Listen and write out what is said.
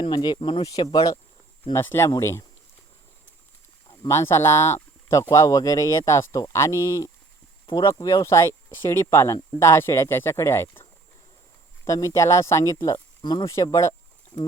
म्हणजे मनुष्यबळ नसल्यामुळे माणसाला थकवा वगैरे येत असतो आणि पूरक व्यवसाय शेळीपालन, 10 शेळ्या त्याच्याकडे आहेत. तर मी त्याला सांगितलं, मनुष्यबळ.